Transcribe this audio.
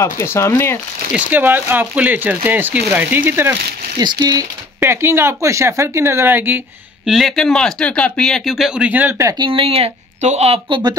आपके सामने है। इसके बाद आपको ले चलते हैं इसकी वैरायटी की तरफ। इसकी पैकिंग आपको शेफर की नज़र आएगी, लेकिन मास्टर कॉपी है क्योंकि ओरिजिनल पैकिंग नहीं है, तो आपको बता।